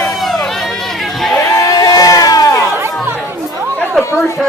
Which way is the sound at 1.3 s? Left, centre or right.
Left.